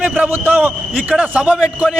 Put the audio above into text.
ప్రభుత్వం ఇక్కడ సభ పెట్టుకొని.